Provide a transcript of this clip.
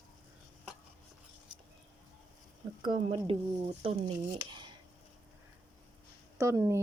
แล้วก็มาดูต้นนี้ ต้นนี้